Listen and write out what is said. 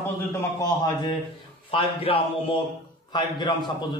যদি তোমাক কোৱা হয় যে 5 গ্ৰাম অমুক, 5 গ্ৰাম ছাপ'জ।